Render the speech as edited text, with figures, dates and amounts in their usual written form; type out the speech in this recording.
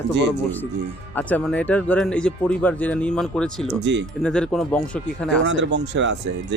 এত বড় মসজিদ। আচ্ছা, মানে এটার ধরেন এই যে পরিবার যেটা নির্মাণ করেছিল, এনাদের কোনো বংশ কি এখানে আছে? ওনাদের বংশের আছে।